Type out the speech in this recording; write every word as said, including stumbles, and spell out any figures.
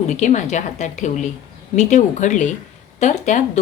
पुडके माझ्या हातात ठेवले. मी ते उघडले तर त्यात.